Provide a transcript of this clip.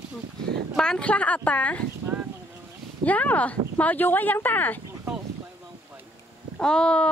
បានខ្លះអត់តាយ៉ាងមកយូរហើយយ៉ាងតាអូ។